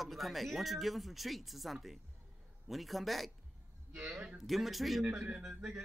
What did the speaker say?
To come back. Why don't you give him some treats or something? When he come back, Yeah. give him a treat. Nigga.